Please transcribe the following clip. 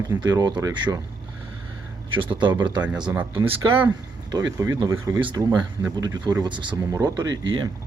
Замкнутий ротор, якщо частота обертання занадто низька, то відповідно вихрові струми не будуть утворюватися в самому роторі і